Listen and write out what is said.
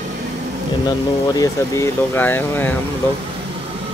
ये नन्नू और ये सभी लोग आए हुए हैं हम लोग।